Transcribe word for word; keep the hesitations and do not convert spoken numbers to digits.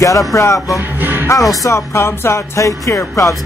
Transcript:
Got a problem? I don't solve problems, I take care of problems.